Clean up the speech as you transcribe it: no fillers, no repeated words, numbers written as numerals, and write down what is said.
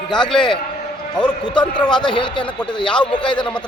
ಈಗಾಗಲೇ ಅವರು ಕುತಂತ್ರವಾದ ಹೇಳಿಕೆಯನ್ನು ಕೊಟ್ಟಿದ್ದಾರೆ. ಯಾವ ಮುಖ ಇದೆ ನಮ್ಮ ಹತ್ರ?